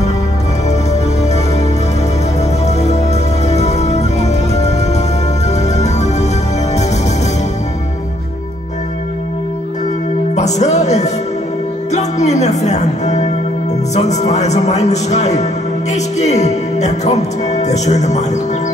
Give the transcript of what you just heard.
Was höre ich? Glocken in der Ferne. Umsonst war also mein Geschrei. Ich gehe, er kommt, der schöne Mai.